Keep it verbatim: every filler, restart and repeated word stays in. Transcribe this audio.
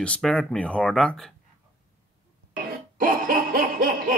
You spared me, Hordak.